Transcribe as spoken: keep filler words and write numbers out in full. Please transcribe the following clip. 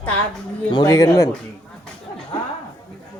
মুরগি কিনবেন?